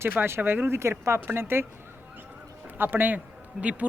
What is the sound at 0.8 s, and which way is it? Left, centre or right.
Speech, right.